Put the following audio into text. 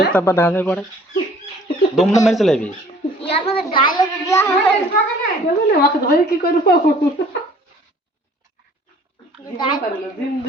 তারপর দেখা যায় পরে দমটা মেরে চলে যাবি। ইয়ার মধ্যে ডায়লগ দেওয়া হবে। আমাকে ধরে কি করবো?